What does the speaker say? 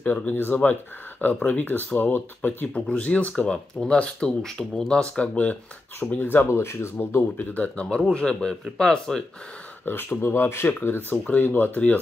Организовать правительство вот по типу грузинского у нас в тылу, чтобы у нас как бы, чтобы нельзя было через Молдову передать нам оружие, боеприпасы, чтобы вообще, как говорится, Украину отрезать.